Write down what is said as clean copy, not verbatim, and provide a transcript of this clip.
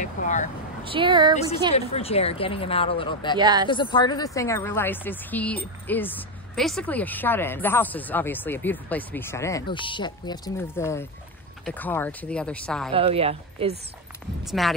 Car. Jer, this is good for Jer, getting him out a little bit. Yes. Because a part of the thing I realized is he is basically a shut-in. The house is obviously a beautiful place to be shut in. Oh shit, we have to move the car to the other side. Oh yeah. It's Maddie.